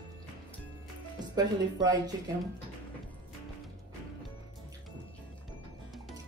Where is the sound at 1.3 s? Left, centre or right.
Centre.